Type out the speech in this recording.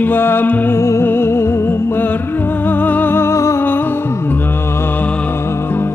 Jiwamu merana.